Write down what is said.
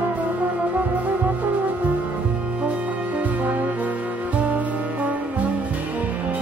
(no speech)